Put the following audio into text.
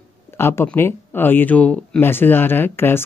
आप अपने ये जो मैसेज आ रहा है क्रैश।